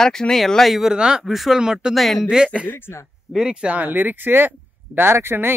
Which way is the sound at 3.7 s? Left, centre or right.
Right.